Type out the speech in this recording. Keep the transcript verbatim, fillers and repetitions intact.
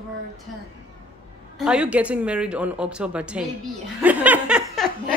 Ten. Are you getting married on October tenth? Maybe.